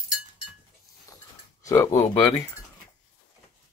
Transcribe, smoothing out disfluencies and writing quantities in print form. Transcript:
What's up, little buddy?